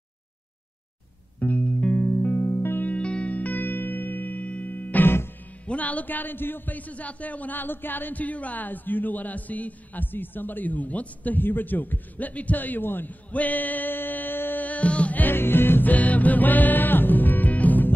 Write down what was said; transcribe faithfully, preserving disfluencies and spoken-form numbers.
When I look out into your faces out there, when I look out into your eyes, you know what I see? I see somebody who wants to hear a joke. Let me tell you one. Well, Eddie is everywhere.